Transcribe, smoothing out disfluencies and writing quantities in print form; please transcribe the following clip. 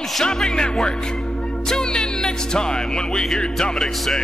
Shopping Network. Tune in next time when we hear Dominic say,